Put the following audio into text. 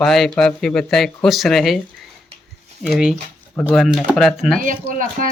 ભાઈ ભાભી બધા ખુશ રહે એવી ભગવાનને પ્રાર્થના. એક ઓલા.